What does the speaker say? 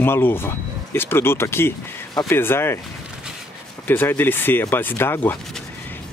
Uma luva. Esse produto aqui, apesar dele ser a base d'água,